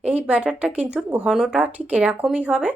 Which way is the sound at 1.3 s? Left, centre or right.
Right.